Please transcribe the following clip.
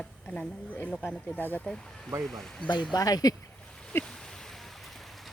Ano na, Ilocano ti dagat ay? Bye-bye. Bye-bye.